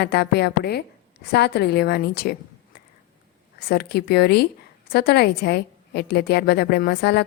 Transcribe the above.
તાપે આપણે સાતળી લેવાની છે. સરખી પ્યોરી સતળાઈ જાય એટલે ત્યારબાદ આપણે મસાલા.